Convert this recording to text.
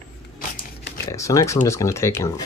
Okay, so next I'm just going to take and